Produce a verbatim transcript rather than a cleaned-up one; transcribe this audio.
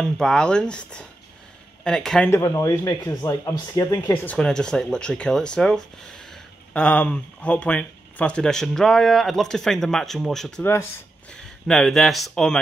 Unbalanced, and it kind of annoys me because like I'm scared in case it's going to just like literally kill itself. Um, Hotpoint first edition dryer. I'd love to find the matching washer to this. Now this, oh my.